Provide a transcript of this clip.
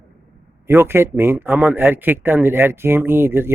Yok etmeyin. Aman erkektendir, erkeğim iyidir.